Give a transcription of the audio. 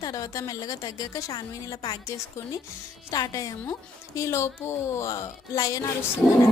తర్వాత మెల్లగా తగ్గాక షాన్విని ఇలా ప్యాక్ చేసుకొని స్టార్ట్ అయ్యాము. ఈ లోపు లయన్ అరుస్తుందని.